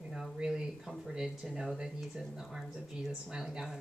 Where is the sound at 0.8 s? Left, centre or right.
Centre.